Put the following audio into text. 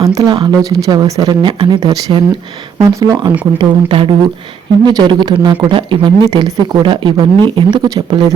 అంతలా ఆలోచించావా శరణ్య అని దర్శన్ మనసులో అనుకుంటూ ఉంటాడు. ఇన్ని జరుగుతున్నా కూడా, ఇవన్నీ తెలిసి కూడా ఇవన్నీ ఎందుకు చెప్పలేదు?